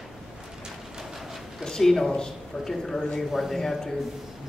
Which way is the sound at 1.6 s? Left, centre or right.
Centre.